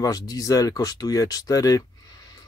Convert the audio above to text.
Diesel kosztuje 4.